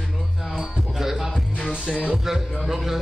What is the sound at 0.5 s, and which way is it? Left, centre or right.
Music, centre.